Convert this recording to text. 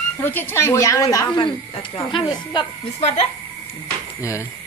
រសជាតិឆ្ងាញ់ម្យ៉ាងទេតា សំខាន់វាស្វិត វាស្វិតទេ។